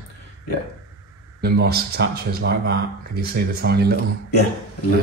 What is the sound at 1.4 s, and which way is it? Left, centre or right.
A man's voice, right.